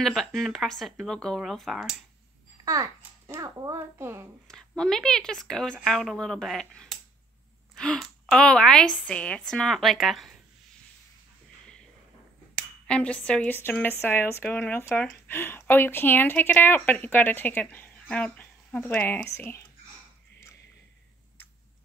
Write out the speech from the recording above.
The button and press it, it'll go real far. Not working. Well, maybe it just goes out a little bit. Oh, I see. It's not like a... I'm just so used to missiles going real far. Oh, you can take it out, but you got to take it out all the way, I see.